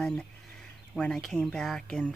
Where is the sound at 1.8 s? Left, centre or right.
Centre.